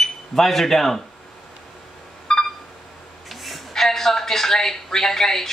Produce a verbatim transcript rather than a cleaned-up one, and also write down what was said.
Visor down. Heads up display, re-engage.